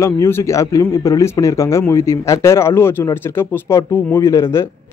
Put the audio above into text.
Music ஆப்லையும் இப்போ release பண்ணியிருக்காங்க movie team. Actor அல்லு அர்ஜுன் நடிச்சிருக்க புஷ்பா 2 மூவிலிருந்து.